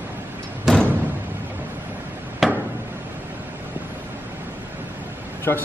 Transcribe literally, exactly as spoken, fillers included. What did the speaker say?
Truck's